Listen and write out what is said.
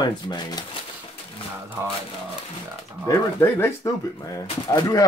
Man. Nah, it's hard, dog. Nah, it's hard. They stupid, man. I do have.